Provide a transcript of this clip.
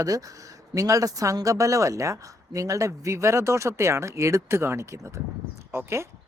അത് നിങ്ങളുടെ സംഘബലമല്ല, നിങ്ങളുടെ വിവരദോഷത്തെയാണ് എടുത്തു കാണിക്കുന്നത്. ഓക്കെ.